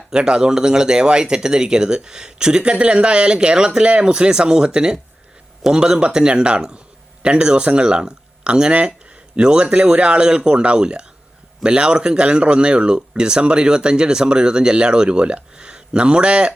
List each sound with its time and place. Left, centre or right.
0.1 s a man's voice: centre